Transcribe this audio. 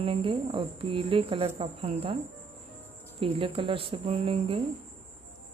लेंगे और पीले कलर का फंदा पीले कलर से बुन लेंगे।